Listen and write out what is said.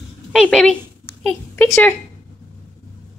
Hey, baby. Hey, picture.